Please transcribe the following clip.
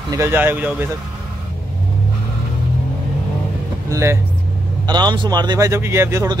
निकल जाए जाओ बेशक। ले आराम से मार दे भाई, जबकि गैप दिया थोड़ा।